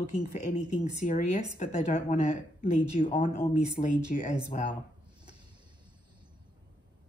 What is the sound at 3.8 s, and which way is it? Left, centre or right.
Speech, centre.